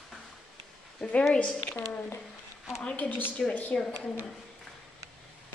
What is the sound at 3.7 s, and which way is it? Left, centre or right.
Speech, left.